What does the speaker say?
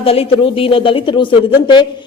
ದಲಿತರು, ದೀನ ದಲಿತರು ಸೇರಿದಂತೆ.